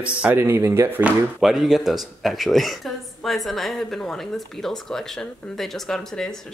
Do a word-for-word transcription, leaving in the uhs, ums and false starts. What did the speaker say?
I didn't even get for you. Why did you get those, actually? Because Liza and I had been wanting this Beatles collection, and they just got them today, so